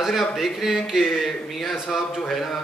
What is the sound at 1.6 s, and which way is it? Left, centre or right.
Speech, centre.